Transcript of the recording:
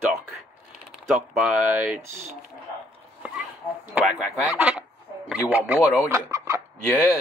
Duck. Duck bites. Quack, quack, quack. You want more, don't you? Yeah.